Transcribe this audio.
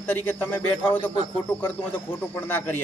તરીકે તમે બેઠા હોય તો કોઈ ખોટું કરતું હોય તો ખોટું પણ ના કરી.